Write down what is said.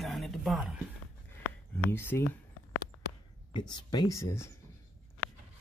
Down at the bottom. And you see it spaces.